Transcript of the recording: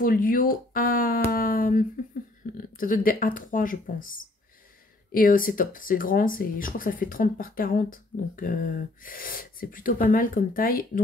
Folio à... Ça doit être des A3, je pense. Et c'est top, c'est grand, je crois que ça fait 30 par 40. Donc c'est plutôt pas mal comme taille.